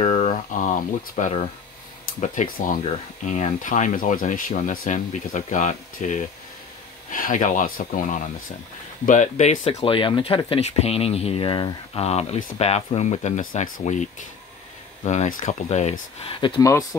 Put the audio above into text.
Looks better, but takes longer. And time is always an issue on this end because I got a lot of stuff going on on this end. But basically, I'm going to try to finish painting here, at least the bathroom, within this next week, the next couple days. It's mostly